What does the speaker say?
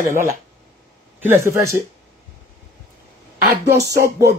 Lọ́la kí lẹ ṣe fẹ́ ṣe? Àjọsọ gbọ́dọ̀.